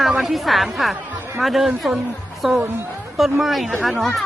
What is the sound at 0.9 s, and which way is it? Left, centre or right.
Chatter, right.